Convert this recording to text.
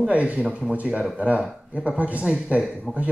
返しの気持ちがあるから、やっぱパキスタン行きたいって。昔。